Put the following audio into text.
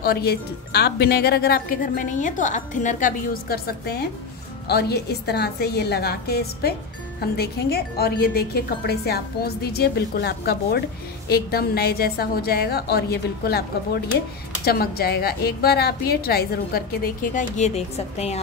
और ये आप विनेगर अगर आपके घर में नहीं है तो आप थिनर का भी यूज़ कर सकते हैं। और ये इस तरह से ये लगा के इस पर हम देखेंगे और ये देखिए कपड़े से आप पोंछ दीजिए, बिल्कुल आपका बोर्ड एकदम नए जैसा हो जाएगा और ये बिल्कुल आपका बोर्ड ये चमक जाएगा। एक बार आप ये ट्राई ज़रूर करके देखिएगा। ये देख सकते हैं।